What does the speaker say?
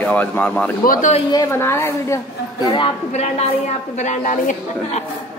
आवाज मार मार के। वो तो ये बना रहा है वीडियो, कह रहे आपकी फ्रेंड आ रही है, आपकी फ्रेंड आ रही है।